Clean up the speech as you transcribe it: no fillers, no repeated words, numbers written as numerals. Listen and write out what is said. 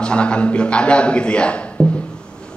Melaksanakan pilkada begitu ya.